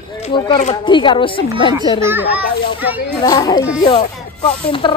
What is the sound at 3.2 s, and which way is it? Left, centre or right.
Speech, centre.